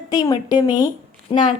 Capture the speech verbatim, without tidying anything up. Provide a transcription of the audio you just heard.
மட்டுமே நான்.